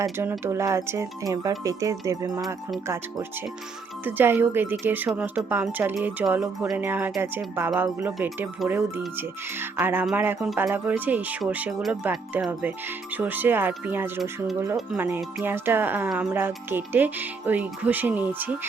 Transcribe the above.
তার জন্য তোলা আছে, এবার পেতে দেবে মা, এখন কাজ করছে। তো যাই হোক, এদিকে সমস্ত পাম্প চালিয়ে জলও ভরে নেওয়া হয়ে গেছে, বাবা ওগুলো বেটে ভরেও দিয়েছে। আর আমার এখন পালা পড়েছে এই সর্ষেগুলো বাটতে হবে। সর্ষে আর পেঁয়াজ রসুনগুলো, মানে পেঁয়াজটা আমরা কেটে ওই ঘষে নিয়েছি।